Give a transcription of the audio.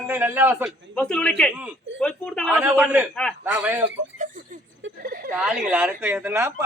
நல்ல வசூல். வசூல் உனக்கு. போய் கூடுதலா வசூல் ஆனா ஒண்ணு பண்ணு. நான் தாலிங்களா இருக்கும் எதனா.